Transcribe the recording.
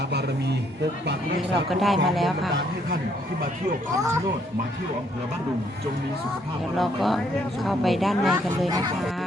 บารมีปกปัก อันนี้เราก็ได้มาแล้วค่ะ ให้ท่านที่มาเที่ยวคำชะโนดมาเที่ยวอำเภอบ้านดุงจงมีสุขภาพ เดี๋ยวเราก็เข้าไปด้านในกันเลยนะคะ